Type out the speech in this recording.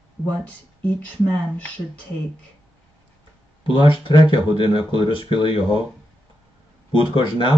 What each man should take. Була ж третя година, коли розп'яли його. Бо також.